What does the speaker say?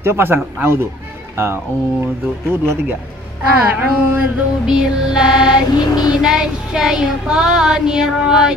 Coba pasang a'udzu. A'udzu tuh 2 3. A'udzu billahi minasyaitonir.